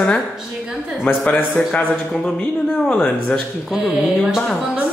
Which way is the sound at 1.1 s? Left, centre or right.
Left.